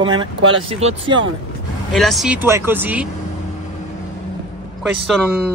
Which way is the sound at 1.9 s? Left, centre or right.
Centre.